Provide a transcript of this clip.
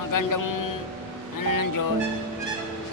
Magandang ano ng Diyos.